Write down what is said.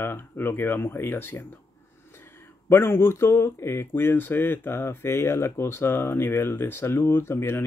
Lo que vamos a ir haciendo. Bueno, un gusto, cuídense, está fea la cosa a nivel de salud, también a